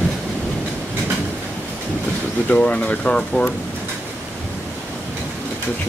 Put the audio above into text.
This is the door under the carport. The picture.